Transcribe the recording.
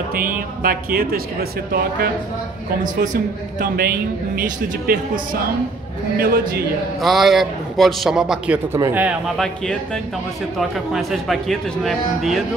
Tem baquetas que você toca como se fosse também um misto de percussão com melodia. Ah, é, pode chamar baqueta também. É, uma baqueta, então você toca com essas baquetas, não é com o dedo.